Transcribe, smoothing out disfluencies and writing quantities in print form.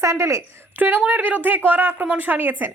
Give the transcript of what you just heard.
হ্যান্ডেলে তৃণমূলের বিরুদ্ধে কড়া আক্রমণ শানিয়েছেন।